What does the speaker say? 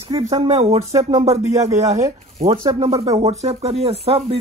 Description में WhatsApp number दिया गया है, व्हाट्सएप नंबर पे व्हाट्सएप करिए, सब।